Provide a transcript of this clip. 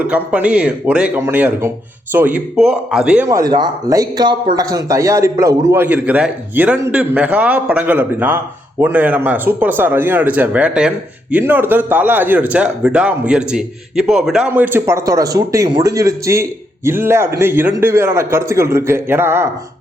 Company ஒரே கம்பெனியாக இருக்கும். ஸோ இப்போது அதே மாதிரி தான் லைக்கா ப்ரொடக்ஷன் தயாரிப்பில் உருவாகி இருக்கிற இரண்டு மெகா படங்கள் அப்படின்னா, ஒன்று நம்ம சூப்பர் ஸ்டார் ரஜினி நடித்த வேட்டையன், இன்னொருத்தர் தல அஜித் நடித்த விடாமுயற்சி. இப்போது விடாமுயற்சி படத்தோட ஷூட்டிங் முடிஞ்சிருச்சு இல்லை அப்படின்னு இரண்டு பேரான கருத்துக்கள் இருக்குது. ஏன்னா